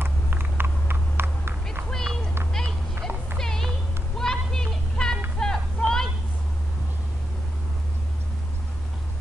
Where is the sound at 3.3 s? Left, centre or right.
Centre.